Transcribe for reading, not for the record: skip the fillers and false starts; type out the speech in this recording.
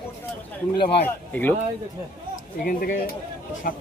কোনগুলো ভাই? এগুলো? এখান থেকে।